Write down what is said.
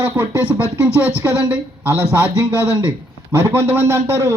కొట్టేసి బతికించేయచ్చు కదండి. అలా సాధ్యం కాదండి. మరికొంతమంది అంటారు.